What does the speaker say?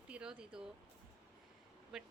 ಇರೋದು ಇದು. ಬಟ್.